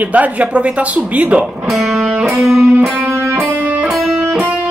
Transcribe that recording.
De aproveitar a subida, ó.